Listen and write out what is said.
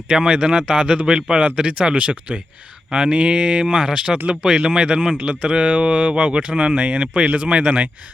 त्या मैदानात आदत बैल पळला तरी चालू शकतोय. आणि महाराष्ट्रातलं पहिलं मैदान म्हटलं तर वावगं ठरणार नाही आणि पहिलंच मैदान आहे.